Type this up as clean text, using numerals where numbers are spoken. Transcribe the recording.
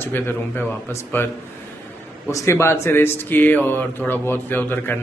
चुके थे रूम पे वापस, पर उसके बाद से रेस्ट किए और थोड़ा बहुत इधर उधर करने।